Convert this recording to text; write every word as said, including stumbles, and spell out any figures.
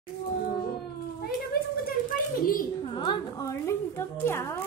अरे अभी तुमको जलपरी मिली। हाँ और नहीं तो क्या।